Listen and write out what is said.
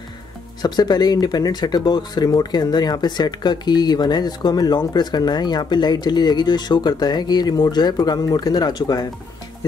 सबसे पहले independent setup box remote के अंदर यहाँ पे सेट का की गिवन है, जिसको हमें लॉन्ग प्रेस करना है। यहाँ पे लाइट जली रहेगी जो शो करता है कि ये रिमोट जो है प्रोग्रामिंग मोड के अंदर आ चुका है।